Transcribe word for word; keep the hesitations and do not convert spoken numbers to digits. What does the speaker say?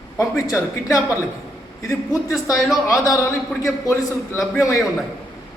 పంపించారు కిడ్నాపర్లకి. ఇది పూర్తి స్థాయిలో ఆధారాలు ఇప్పటికే పోలీసులకు లభ్యమై ఉన్నాయి.